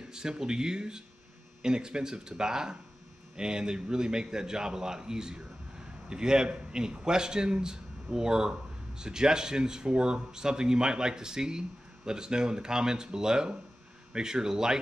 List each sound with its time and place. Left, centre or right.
0.1 s a man's voice: centre